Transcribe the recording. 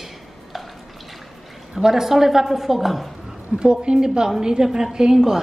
Agora é só levar pro fogão. Um pouquinho de baunilha para quem gosta.